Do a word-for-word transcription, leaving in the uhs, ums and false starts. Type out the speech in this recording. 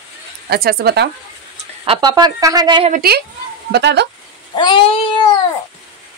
अच्छा से बताओ। अब पापा कहाँ गए हैं बेटी, बता दो।